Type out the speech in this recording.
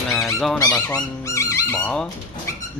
Là do là bà con bỏ.